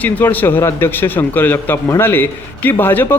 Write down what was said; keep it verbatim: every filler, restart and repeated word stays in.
चिंचवड शहराध्यक्ष शंकर जगताप म्हणाले की भाजप.